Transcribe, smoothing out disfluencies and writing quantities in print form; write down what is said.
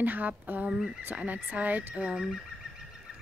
Habe zu einer Zeit